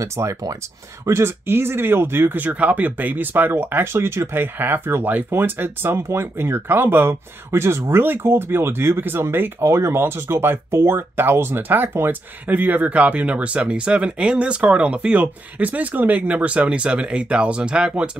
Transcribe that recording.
Its life points, which is easy to be able to do because your copy of Baby Spider will actually get you to pay half your life points at some point in your combo, which is really cool to be able to do because it'll make all your monsters go up by 4,000 attack points. And if you have your copy of number 77 and this card on the field, it's basically going to make number 77 8,000 attack points.